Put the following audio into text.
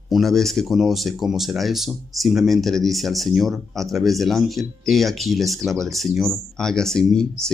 Una vez que conoce cómo será eso, simplemente le dice al Señor a través del ángel: he aquí la esclava del Señor, hágase en mí.